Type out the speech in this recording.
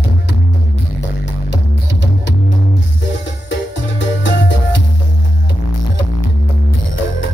(no speech)